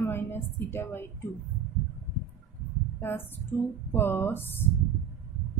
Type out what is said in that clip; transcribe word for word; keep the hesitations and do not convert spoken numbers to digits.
minus theta by two plus two cos.